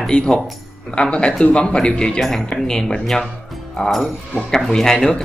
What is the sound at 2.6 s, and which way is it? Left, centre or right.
Speech, centre.